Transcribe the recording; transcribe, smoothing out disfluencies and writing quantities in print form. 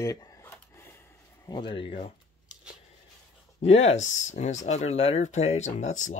Well, there you go. Yes, and this other letter page, and that's